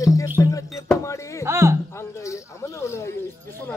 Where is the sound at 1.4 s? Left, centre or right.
Right.